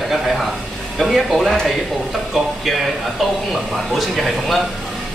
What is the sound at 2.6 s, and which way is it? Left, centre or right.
A man's voice, centre.